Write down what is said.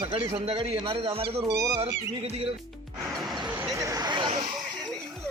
सकाळी संध्याकाळी येणारे जाणारे तर रोडवर. अरे, तुम्ही कधी गेले?